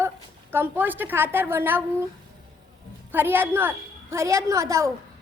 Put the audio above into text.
Compost ખાતર બનાવવું. ફરિયાદ નોંધાવો.